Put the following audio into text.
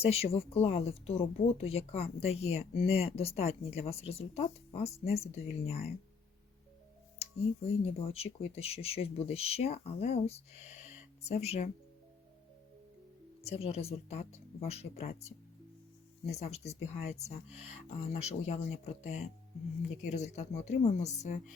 Все, що ви вклали в ту роботу, яка дає недостатній для вас результат, вас не задовільняє. І ви ніби очікуєте, що щось буде ще, але ось це вже результат вашої праці. Не завжди збігається наше уявлення про те, який результат ми отримаємо, з